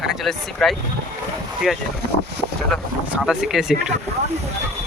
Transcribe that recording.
এখানে চলে এসেছি প্রায়, ঠিক আছে। চলো সাঁতার শিখে এসি একটু।